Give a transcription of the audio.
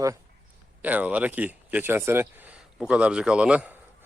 Genel olarak iyi. Geçen sene bu kadarcık alanı.